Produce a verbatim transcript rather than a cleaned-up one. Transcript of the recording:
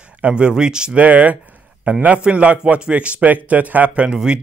And we reached there, and nothing like what we expected happened. We